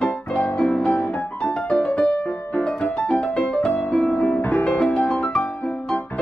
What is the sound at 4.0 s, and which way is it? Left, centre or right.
Music, centre.